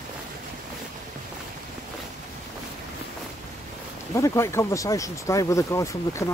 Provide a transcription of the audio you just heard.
I've had a great conversation today with a guy from the